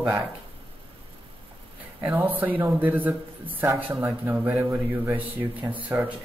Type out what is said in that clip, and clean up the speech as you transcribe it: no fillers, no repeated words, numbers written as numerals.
Back. And also, there is a section like, wherever you wish, you can search.